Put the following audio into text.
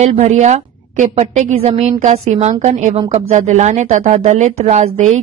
बेलभरिया के पट्टे की जमीन का सीमांकन एवं कब्जा दिलाने तथा दलित राजदेई